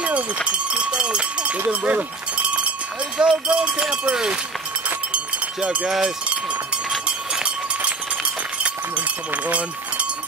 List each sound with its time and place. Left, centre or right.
0.5 s cowbell: right
1.7 s a sound: right
3.2 s speech: right
4.8 s run: right
5.9 s speech: centre
8.9 s speech: right